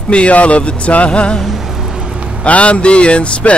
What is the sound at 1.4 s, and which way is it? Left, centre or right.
Music, centre.